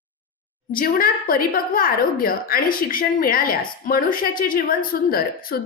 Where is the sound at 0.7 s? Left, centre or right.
Left.